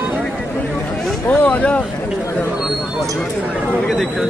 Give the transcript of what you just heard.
ओ आजा।